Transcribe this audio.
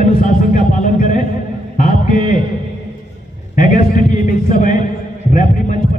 अनुशासन का पालन करें। आपके अगेंस्ट टीम इस समय रेफरी मंच पर।